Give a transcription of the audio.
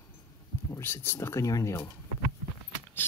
Or is it stuck on your nail?